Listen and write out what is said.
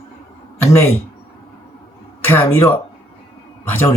အနှိမ်ခံပြီးတော့ဘာကြောင့်။